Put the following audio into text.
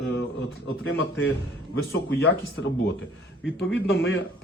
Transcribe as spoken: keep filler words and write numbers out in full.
Отримати високу якість роботи. Відповідно, ми